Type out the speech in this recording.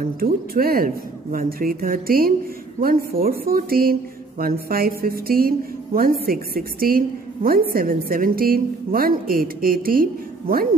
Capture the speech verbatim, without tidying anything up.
two twelve, one three thirteen, one four fourteen, one five fifteen, one six sixteen, one seven seventeen, one eight eighteen, one.